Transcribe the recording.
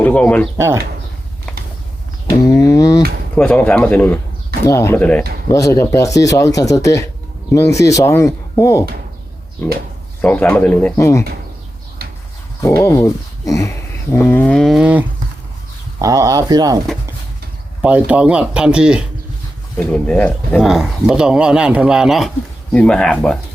ตัวเก่ามัน ทั่ว2กับ3มาตัวหนึ่ง มาตัวไหน ว่าใส่กับ842สันสติ142โอ้ เนี่ย2 3มาตัวหนึ่งเนี่ย โอ้ เอาพี่น้อง ปล่อยต่องวดทันที ไปโดนแท้ บ่ต้องรอนานเพิ่นว่าเนาะ นี่มาหาบบ่